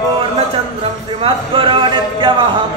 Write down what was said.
Purnachandram శ్రీమద్గురు నిత్యమహం.